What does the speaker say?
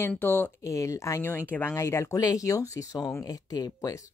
El año en que van a ir al colegio, si son pues